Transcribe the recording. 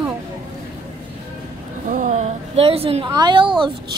There's an aisle of